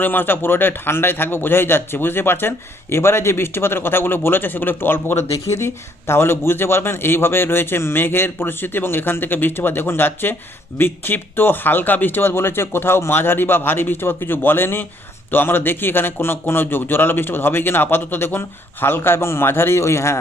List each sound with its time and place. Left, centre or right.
0.0 s speech: left
5.3 s speech: left